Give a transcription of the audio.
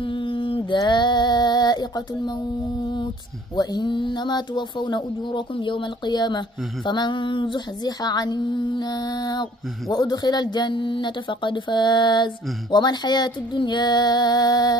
ذائقة الموت وإنما توفون أجوركم يوم القيامة فمن زحزح عن النار وأدخل الجنة فقد فاز وما الحياة الدنيا.